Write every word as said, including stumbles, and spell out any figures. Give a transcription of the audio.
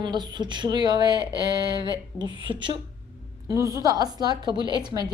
Suçluyor ve, e, ve bu suçu Nuzu da asla kabul etmediği.